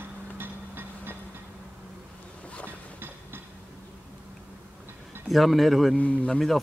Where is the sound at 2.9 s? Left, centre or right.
Right.